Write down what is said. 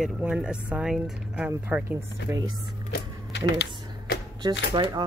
Get one assigned parking space, and it's just right off.